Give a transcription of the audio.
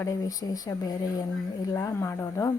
ಕಡೆ ವಿಶೇಷ ಬೇರೆ ಏನು ಇಲ್ಲ ಮಾಡೋದು.